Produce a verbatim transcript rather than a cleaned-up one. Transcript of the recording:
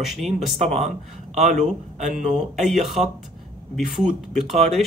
وعشرين، بس طبعا قالوا انه اي خط بفوت بقارش.